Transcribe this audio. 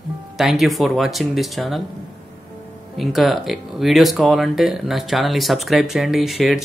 Thank you for watching this channel. ఇంకా videos కావాలంటే నా ఛానల్ని సబ్స్క్రైబ్ చేయండి, షేర్.